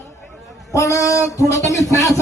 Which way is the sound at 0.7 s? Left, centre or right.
Left.